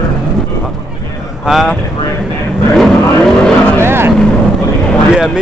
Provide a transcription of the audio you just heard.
Huh? Yeah, me.